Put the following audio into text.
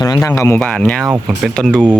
ถนนทางเข้าหมู่บ้านยาวພຸ້ນ ເປັນຕົ້ນດູ່.